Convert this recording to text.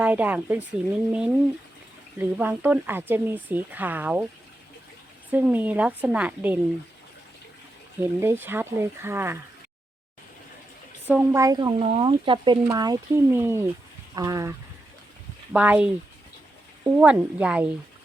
ลายด่างเป็นสีมิ้นๆ หรือบางต้นอาจจะมีสีขาว ซึ่งมีลักษณะเด่น เห็นได้ชัดเลยค่ะ ทรงใบของน้องจะเป็นไม้ที่มี ใบ อ้วนใหญ่